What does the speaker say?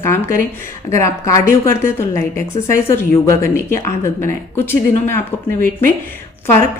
काम करें। अगर आप कार्डियो करते हैं तो लाइट एक्सरसाइज और योगा करने की आदत बनाएं। कुछ ही दिनों में आपको अपने वेट में फर्क।